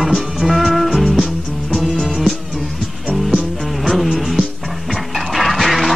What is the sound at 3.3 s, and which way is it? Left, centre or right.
Music, centre.